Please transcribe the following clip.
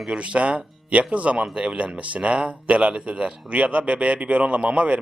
Görürse yakın zamanda evlenmesine delalet eder. Rüyada bebeğe biberonla mama vermek.